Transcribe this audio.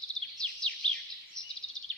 (no speech)